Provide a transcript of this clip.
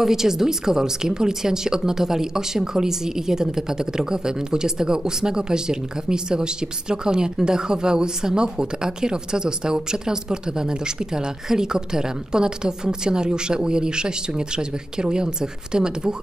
W powiecie zduńskowolskim policjanci odnotowali 8 kolizji i 1 wypadek drogowy. 28 października w miejscowości Pstrokonie dachował samochód, a kierowca został przetransportowany do szpitala helikopterem. Ponadto funkcjonariusze ujęli 6 nietrzeźwych kierujących, w tym dwóch